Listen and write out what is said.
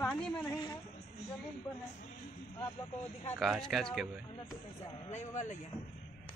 पानी में नहीं है, जमीन पर है। आप लोग को दिखा काच काच के भाई। अंदर से कैसा है। नहीं मोबाइल लइया।